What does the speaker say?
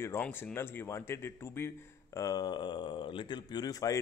Wrong signal. He wanted it to be little purified.